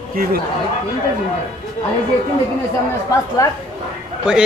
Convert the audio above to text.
কি? আর এই যে তিনটে কিনেছে আপনার 5 লাখ।